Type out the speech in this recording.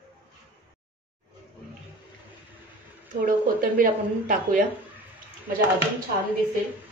थोडं कोथिंबीर आपण टाकूया, म्हणजे अजून छान दिसेल.